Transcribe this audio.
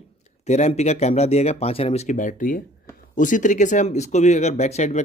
13 MP का camera दिया गया, 5000 mAh की बैटरी है। उसी तरीके से हम इसको भी अगर बैक साइड में।